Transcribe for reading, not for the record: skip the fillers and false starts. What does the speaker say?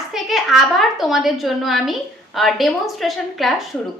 আজ থেকে আবার তোমাদের জন্য আমি ডেমনস্ট্রেশন ক্লাস শুরু।